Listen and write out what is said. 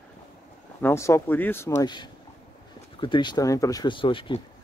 Não só por isso, mas fico triste também pelas pessoas que